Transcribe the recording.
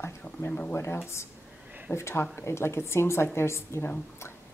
I don't remember what else we've talked. It seems like there's, you know,